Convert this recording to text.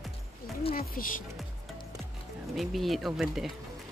I don't have fish. Maybe over there.